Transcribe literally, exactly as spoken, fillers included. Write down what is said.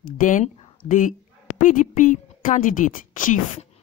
Then the P D P candidate, Chief.